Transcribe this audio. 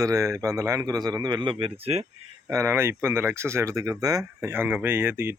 இப்போ அந்த land cruiser வந்து வெளில போயிடுச்சு. அதனால் இப்போ இந்த லெக்ஸஸ் எடுத்துக்கிறத அங்கே போய் ஏற்றிக்கிட்டு.